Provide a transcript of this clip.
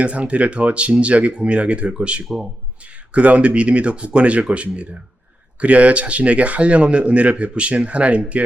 상태를 더 진지하게 고민하게 될 것이고 그 가운데 믿음이 더 굳건해질 것입니다. 그리하여 자신에게 한량없는 은혜를 베푸신 하나님께